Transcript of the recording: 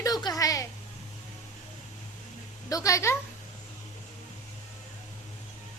डोकं आहे, डोकं आहे का?